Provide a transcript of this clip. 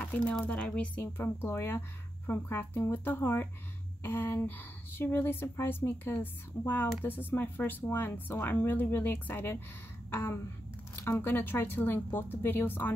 Happy mail that I received from Gloria from Crafting with the Heart, and she really surprised me because wow, this is my first one, so I'm really, really excited. I'm gonna try to link both the videos on.